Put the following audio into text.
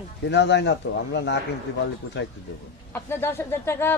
কেনা যায় না তো, আমরা না কিনতে পারলে কোথায় কি দেবো? আপনার 10,000 টাকা।